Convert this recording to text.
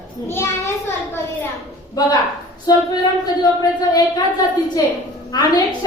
मी आहे स्वल्पविराम. बघा, स्वल्पविराम कधी वापरायचं? एकाच जातीचे अनेक.